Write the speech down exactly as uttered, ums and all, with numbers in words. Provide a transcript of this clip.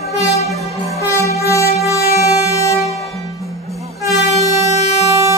(no speech)